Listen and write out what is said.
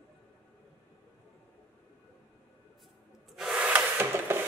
(no speech)